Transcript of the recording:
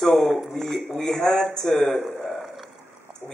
So we had to.